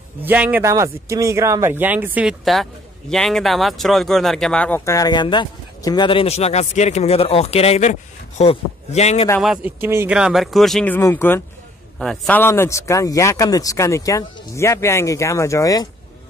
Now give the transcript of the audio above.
Yangi Damas 2021, yangi svetda, yangi Damas chiroyli ko'rinar ekan baribir oqqa qaraganda. Kimgadir endi shunaqasi kerak, kimgadir oq kerakdir. Xo'p, yangi Damas 2021 ko'rishingiz mumkin. Mana salondan chiqqan, yaqinda chiqqan ekan, yap-yangi ekan hamma joyi.